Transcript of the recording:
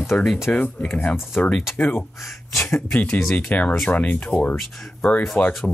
32, you can have 32 PTZ cameras running tours. Very flexible.